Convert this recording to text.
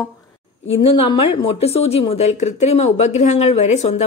ഇന്ന് നമ്മൾ മൊട്ടുസൂചി മുതൽ കൃത്രിമ ഉപഗ്രഹങ്ങൾ വരെ സ്വന്തം.